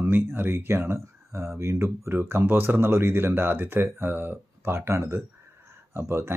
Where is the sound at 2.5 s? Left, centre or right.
Right.